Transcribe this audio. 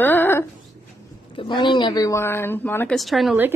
Good morning, everyone. Monica's trying to lick